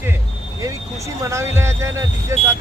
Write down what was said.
છે એવી ખુશી મનાવી રહ્યા છે અને ડીજે સાથે.